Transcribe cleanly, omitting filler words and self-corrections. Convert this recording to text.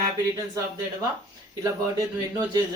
Happy returns of the day. ఇట్లా birthday నువ్వు ఎన్నో.